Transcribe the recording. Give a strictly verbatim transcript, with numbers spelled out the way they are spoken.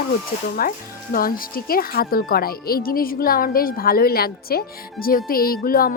হচ্ছে তোমার ননস্টিকের হাতল কড়াই। এই জিনিসগুলো আমার বেশ ভালোই লাগছে, যেহেতু এইগুলো আমার।